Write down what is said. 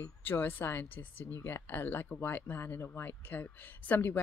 Draw a scientist and you get like a white man in a white coat, somebody wearing